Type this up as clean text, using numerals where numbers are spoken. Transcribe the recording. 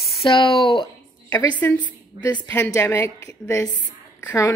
So ever since this pandemic, this